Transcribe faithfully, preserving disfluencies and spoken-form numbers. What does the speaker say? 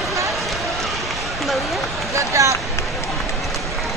Malia? Good job.